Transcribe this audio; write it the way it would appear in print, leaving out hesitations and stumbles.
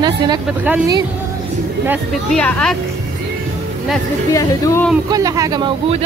ناس هناك بتغني، ناس بتبيع اكل، ناس بتبيع هدوم، كل حاجة موجودة.